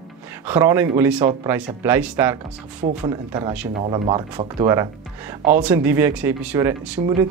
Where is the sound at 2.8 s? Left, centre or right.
Centre.